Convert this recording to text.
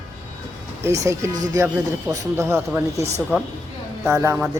এই সাইকেলটি যদি আপনাদের পছন্দ হয় অথবা নিতে ইচ্ছুক হন, তাহলে আমাদের।